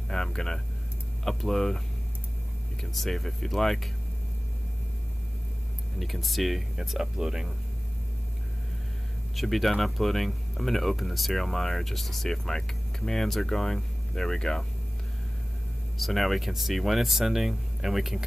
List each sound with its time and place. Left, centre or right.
0.1 s speech: centre
2.8 s speech: centre
5.9 s speech: centre
9.3 s speech: centre
16.0 s speech: centre